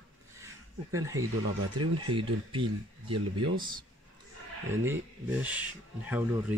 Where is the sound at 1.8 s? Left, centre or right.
Right.